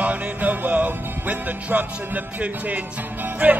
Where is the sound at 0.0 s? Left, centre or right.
Right.